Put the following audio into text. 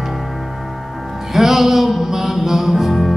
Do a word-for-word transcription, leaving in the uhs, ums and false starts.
Hello, my love.